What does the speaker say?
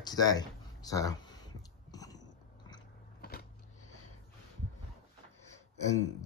Today. So, and.